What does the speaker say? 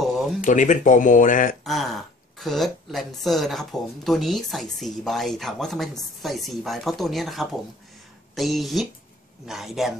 ผม ตัวนี้เป็น promo นะฮะ Cursed Lancer นะครับผม ตัวนี้ใส่4ใบ ถามว่าทำไมถึงใส่4ใบ เพราะตัวนี้นะครับผม ตีฮิตหงาย dam.